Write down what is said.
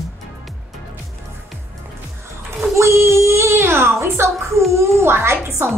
Wow, it's so cool. I like it so.